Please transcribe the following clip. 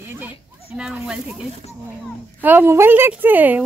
ও mobile দেখছে।